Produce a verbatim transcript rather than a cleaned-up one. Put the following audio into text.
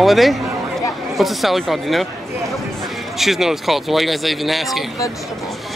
Holiday? Yeah. What's the salad called, do you know? She doesn't know what it's called, so why are you guys even asking? Vegetable.